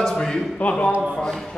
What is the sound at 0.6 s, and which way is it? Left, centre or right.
Speech, left.